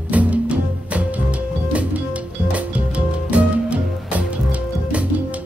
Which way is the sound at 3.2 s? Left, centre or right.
Right.